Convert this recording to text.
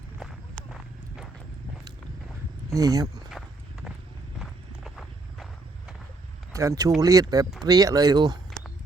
นี่ครับ จานชูรีดแบบเปรี้ยเลยดู